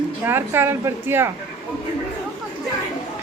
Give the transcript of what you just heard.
ಯಾರ ಕಾರಲ್ಲಿ ಬರ್ತೀಯಾ?